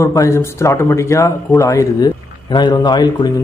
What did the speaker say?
ஒரு 15 நிமிஷத்தில் ஆட்டோமேட்டிக்காக கூல் ஆயிடுது. ஏன்னா இது வந்து ஆயில் கூலிங்.